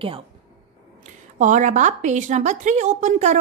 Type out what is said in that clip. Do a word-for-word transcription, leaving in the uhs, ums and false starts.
आओ। और अब आप page number three open करो।